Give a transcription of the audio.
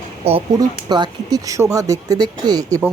অপরূপ প্রাকৃতিক শোভা দেখতে দেখতে এবং।